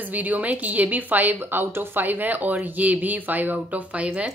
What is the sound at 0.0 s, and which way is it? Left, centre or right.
A woman's voice, right.